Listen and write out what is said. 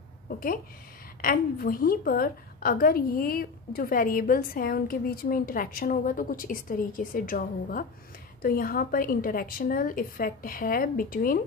Okay, and वहीं पर अगर ये जो वेरिएबल्स हैं उनके बीच में इंटरेक्शन होगा तो कुछ इस तरीके से ड्रॉ होगा। तो यहाँ पर इंटरेक्शनल इफेक्ट है बिटवीन।